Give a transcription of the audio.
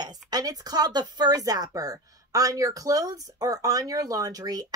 And it's called the FurZapper. On your clothes or on your laundry.